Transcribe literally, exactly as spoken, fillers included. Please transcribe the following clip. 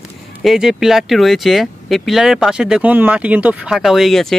এই যে পিলারটি রয়েছে, এই পিলারের পাশে দেখুন মাটি কিন্তু ফাঁকা হয়ে গেছে।